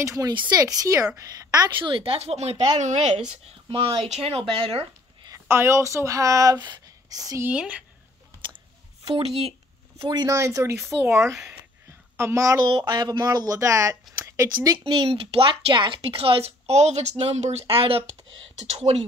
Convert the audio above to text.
26 here. Actually, that's what my banner is. My channel banner. I also have seen 4934, a model. I have a model of that. It's nicknamed Blackjack because all of its numbers add up to 21.